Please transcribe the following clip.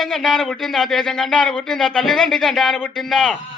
గండాన పుట్టిందా, దేశం గండాన పుట్టిందా, తల్లిదండ్రి గండాన పుట్టిందా?